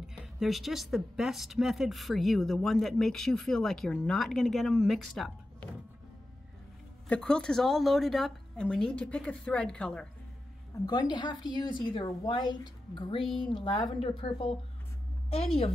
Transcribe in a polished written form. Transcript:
There's just the best method for you, the one that makes you feel like you're not going to get them mixed up. The quilt is all loaded up and we need to pick a thread color. I'm going to have to use either white, green, lavender, purple, any of